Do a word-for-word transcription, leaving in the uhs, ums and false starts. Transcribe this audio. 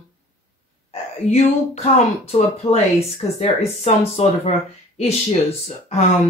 You come to a place because there is some sort of a issues. Um,